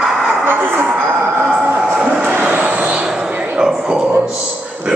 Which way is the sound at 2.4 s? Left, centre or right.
Right.